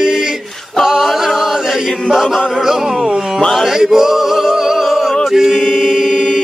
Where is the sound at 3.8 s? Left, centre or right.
Centre.